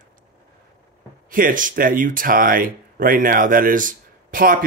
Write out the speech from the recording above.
hitch that you tie right now that is popular.